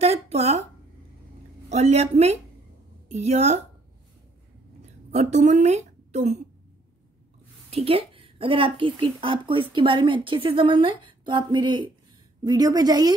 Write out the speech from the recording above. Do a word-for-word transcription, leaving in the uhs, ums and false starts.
है त्वा, और ल्यप में य, और तुमुन में तुम। ठीक है, अगर आपकी इसकी आपको इसके बारे में अच्छे से समझना है तो आप मेरे वीडियो पे जाइए।